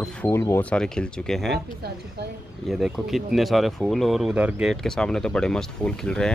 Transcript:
फूल बहुत सारे खिल चुके हैं, ये देखो कितने सारे फूल। और उधर गेट के सामने तो बड़े मस्त फूल खिल रहे हैं।